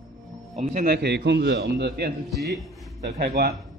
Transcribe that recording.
我们现在可以控制我们的电视机的开关。